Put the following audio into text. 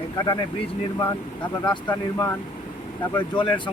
কাটানে bridge নির্মাণ, তারপর রাস্তা নির্মাণ, তারপরে জলের।